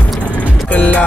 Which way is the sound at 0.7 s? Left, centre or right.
Left.